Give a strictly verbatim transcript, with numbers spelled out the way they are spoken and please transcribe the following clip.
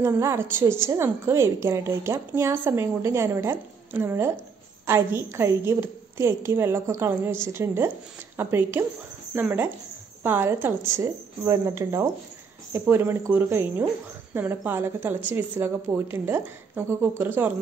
നമ്മൾ അടച്ചു വെച്ച് നമുക്ക് വേവിക്കാനായിട്ട് വയ്ക്കാം. ഇനി ആ സമയം കൊണ്ട് ഞാനിവിടെ നമ്മൾ അരി കഴുകി വൃത്തിയാക്കി വെള്ളമൊക്കെ കളഞ്ഞു വെച്ചിട്ടുണ്ട്. അപ്പോഴേക്കും നമ്മുടെ പാല് തിളച്ച് വന്നിട്ടുണ്ടാവും. ഇപ്പോൾ ഒരു മണിക്കൂർ കഴിഞ്ഞു. നമ്മുടെ പാലൊക്കെ തിളച്ച് വിസിലൊക്കെ പോയിട്ടുണ്ട്. നമുക്ക് കുക്കർ തുറന്ന്